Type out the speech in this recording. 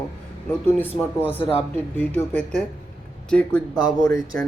নতুন smart ওয়াচের update video পেতে take with Babur এই চ্যানেল।